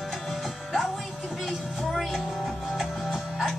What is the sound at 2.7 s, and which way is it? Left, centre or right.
Music, centre.